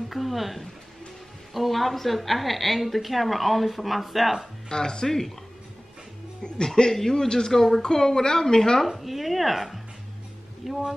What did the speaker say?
Good. Oh, I had angled the camera only for myself. I see. You were just gonna record without me, huh? Yeah. You want